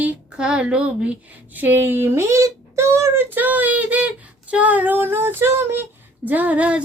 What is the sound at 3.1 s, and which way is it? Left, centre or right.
A woman's voice, right.